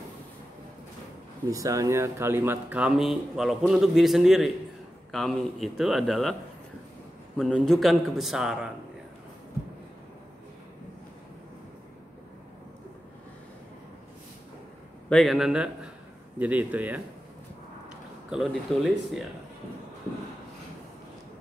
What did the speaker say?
Misalnya kalimat kami, walaupun untuk diri sendiri, kami itu adalah menunjukkan kebesaran. Ya. Baik Ananda, jadi itu ya. Kalau ditulis ya.